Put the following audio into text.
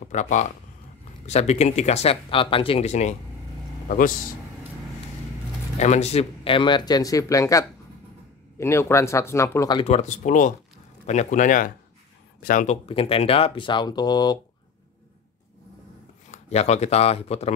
Beberapa bisa bikin 3 set alat pancing di sini. Bagus. Emergency blanket. Ini ukuran 160 kali 210. Banyak gunanya. Bisa untuk bikin tenda, bisa untuk ya kalau kita hipotermia.